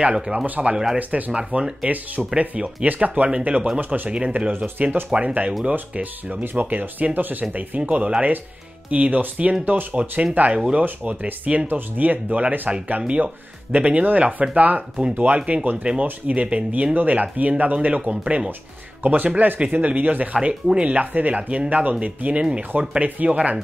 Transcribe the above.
A lo que vamos a valorar este smartphone es su precio, y es que actualmente lo podemos conseguir entre los 240 euros, que es lo mismo que 265 dólares, y 280 euros o 310 dólares al cambio, dependiendo de la oferta puntual que encontremos y dependiendo de la tienda donde lo compremos. Como siempre, en la descripción del vídeo os dejaré un enlace de la tienda donde tienen mejor precio garantizado.